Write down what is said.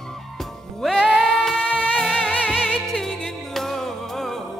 Waiting in glory.